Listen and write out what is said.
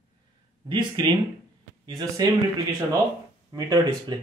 This screen is the same replication of meter display.